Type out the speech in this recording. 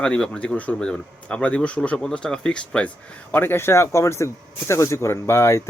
নিবে, আপনি যে কোনো শোরুমে যাবেন। আমরা দিব 1650 টাকা ফিক্সড প্রাইস। অনেক এসে কমেন্টসে খোঁচাখুচি করেন, ভাই।